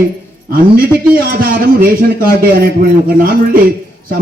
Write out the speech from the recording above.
అన్నిటికీ ఆధారం రేషన్ కార్డే అనేటువంటి ఒక నానుడి.